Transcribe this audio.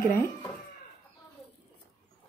இருக்கிறேன்.